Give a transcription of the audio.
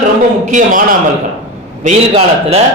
ரொம்ப முக்கியமான அமல்கள். வெயில் காலத்துல.